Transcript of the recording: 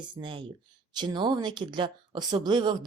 З нею, чиновники для особливих.